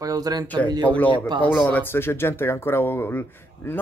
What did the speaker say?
Pagato 30 Cioè, milioni e Pau Lopez, c'è gente che ancora. No,